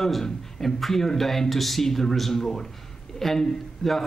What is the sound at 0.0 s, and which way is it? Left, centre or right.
Speech, centre.